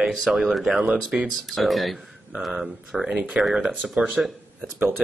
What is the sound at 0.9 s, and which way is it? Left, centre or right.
Speech, centre.